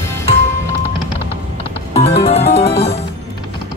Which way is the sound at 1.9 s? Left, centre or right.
Left.